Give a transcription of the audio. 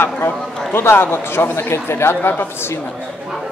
Toda a água que chove naquele telhado vai para a piscina.